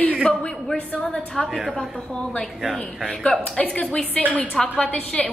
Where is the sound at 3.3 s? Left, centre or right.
Left.